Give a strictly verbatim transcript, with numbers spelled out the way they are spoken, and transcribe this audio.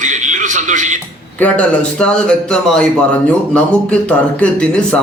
എല്ലാവരും സന്തോഷിക്കുക. കേട്ടല്ലോ, ഉസ്താദ് വ്യക്തമായി പറഞ്ഞു, നമുക്ക് തർക്കത്തിന്.